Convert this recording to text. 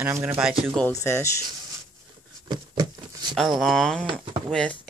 And I'm going to buy 2 goldfish along with